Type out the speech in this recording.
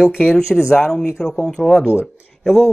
Eu queira utilizar um microcontrolador. Eu vou